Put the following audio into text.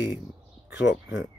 Crop.